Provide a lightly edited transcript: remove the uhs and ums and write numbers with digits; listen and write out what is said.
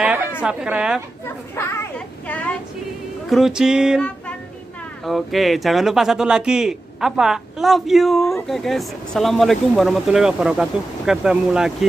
Subscribe. Krucil. Oke, jangan lupa satu lagi. Apa? Love you. Oke guys, assalamualaikum warahmatullahi wabarakatuh. Ketemu lagi.